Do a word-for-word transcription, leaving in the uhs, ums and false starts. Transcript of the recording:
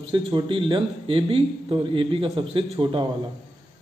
सबसे छोटी length A B, तो ए बी का सबसे छोटा वाला।